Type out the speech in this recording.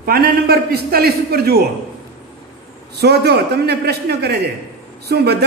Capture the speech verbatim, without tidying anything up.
પાના નંબર પિસ્તાલીસ ઉપર જુઓ, શોધો. તમને પ્રશ્ન કરે છે, શું બધા